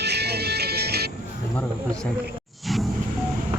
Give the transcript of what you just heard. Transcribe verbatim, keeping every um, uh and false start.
కొంచెం సైడ్.